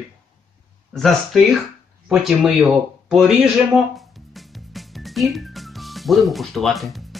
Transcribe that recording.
Застиг, потім ми його поріжемо і будемо куштувати.